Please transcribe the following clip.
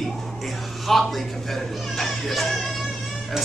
A hotly competitive district. And